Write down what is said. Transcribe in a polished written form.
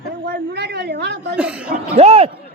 முன்னாடி வழி வாடா தொல்லை. ஏய்.